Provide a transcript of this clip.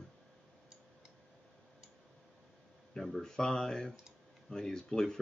Number 5. I'll use blue for